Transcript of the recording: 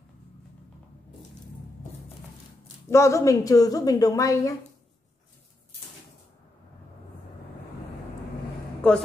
Đo giúp mình, trừ giúp mình đường may nhé. Cổ.